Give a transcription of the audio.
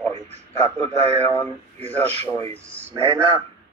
Tako da je on izašao iz smena.